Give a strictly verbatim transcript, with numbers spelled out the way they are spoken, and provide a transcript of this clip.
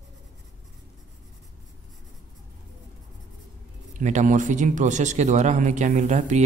Metamorphism process के द्वारा हमें क्या मिल रहा है? प्री।